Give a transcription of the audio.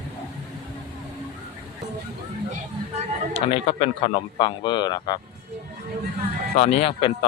อันนี้ก็เป็นขนมปังเวอร์นะครับ ตอนนี้ยังเป็นต